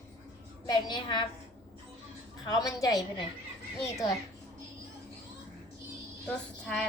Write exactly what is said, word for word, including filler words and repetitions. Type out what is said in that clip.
แบบนี้ครับ เขามันใหญ่ไปหน่อย นี่ตัว ตัวสุดท้าย